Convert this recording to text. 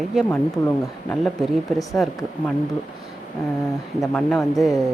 நிறைய மண்புழுங்க, நல்ல பெரிய பெருசாக இருக்குது மண்புழு. இந்த மண்ணை வந்து.